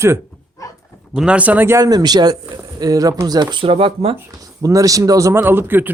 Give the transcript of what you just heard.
Tüh. Bunlar sana gelmemiş Rapunzel, kusura bakma. Bunları şimdi o zaman alıp götür.